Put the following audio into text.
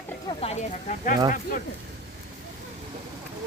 हा.